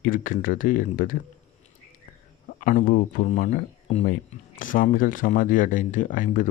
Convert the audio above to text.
இருக்கின்றது என்பது அனுபவபூர்வமான உண்மை. சுவாமிகள் சமாதி அடைந்து 50